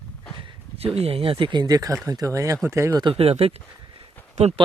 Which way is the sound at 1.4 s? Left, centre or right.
Right.